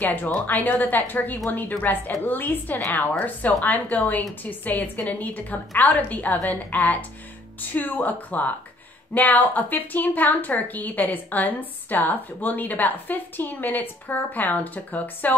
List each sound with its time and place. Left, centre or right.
0.0 s a woman's voice: left